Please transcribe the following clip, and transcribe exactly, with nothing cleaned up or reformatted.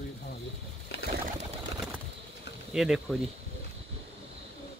ये देखो जी।